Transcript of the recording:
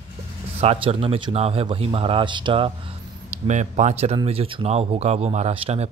7 चरणों में चुनाव है, वहीं महाराष्ट्र में 5 चरण में जो चुनाव होगा वो महाराष्ट्र में।